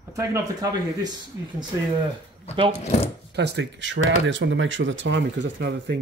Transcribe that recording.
I've taken off the cover here. This, you can see the belt plastic shroud. I just wanted to make sure the timing, because that's another thing.